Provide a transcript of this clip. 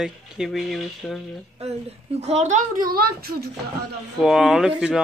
Gibi gibi. Öldü. Yukarıdan vuruyor lan çocuklar adamlar. Fuarlı filan.